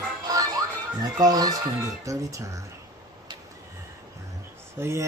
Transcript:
Like always, we're gonna do a 30 turn. So yeah.